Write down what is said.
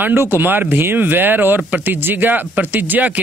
पांडु कुमार भीम वैर और प्रतिज्ञा के।